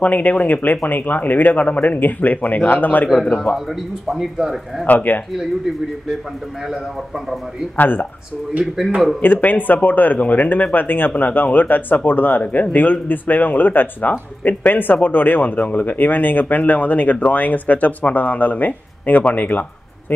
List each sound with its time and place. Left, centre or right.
0.0 s speech: left
4.1 s speech: centre
4.8 s speech: left
7.7 s speech: left
9.2 s speech: left